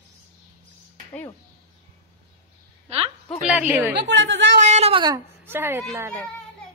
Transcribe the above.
अयो. हा? भूक लागली होय. बकुळाचा जावा यायला बघा. शाळेत आलाय.